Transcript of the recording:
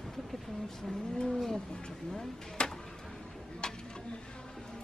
Takie to mi są niepotrzebne.